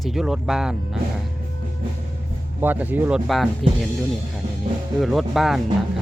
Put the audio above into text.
สิอยู่รถบ้านนะคะ บอสก็สิอยู่รถบ้านที่เห็นอยู่นี่ค่ะนี่คือรถบ้านนะคะ